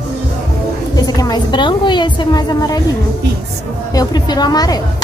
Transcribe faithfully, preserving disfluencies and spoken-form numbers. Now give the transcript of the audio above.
Esse aqui é mais branco e esse é mais amarelinho. Isso. Eu prefiro o amarelo.